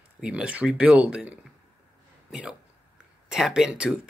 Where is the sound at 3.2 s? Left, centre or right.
Centre.